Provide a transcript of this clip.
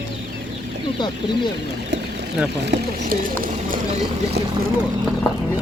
Ну так, примерно. Я понял. Ще смотря яке сверло.